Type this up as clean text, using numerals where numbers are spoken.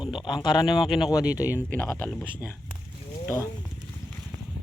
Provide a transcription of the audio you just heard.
Ang karaniwang kinukuha dito yung pinakatalbos niya. Ito.